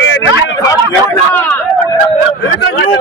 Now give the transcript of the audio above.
Hakuna.